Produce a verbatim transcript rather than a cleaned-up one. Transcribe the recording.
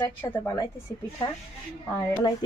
একসাথে বানাইতেছি পিঠা আর বানাইতে।